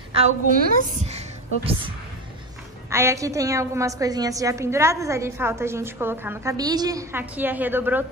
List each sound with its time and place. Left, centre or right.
0.1 s a woman's voice: right; by 8.0 s centre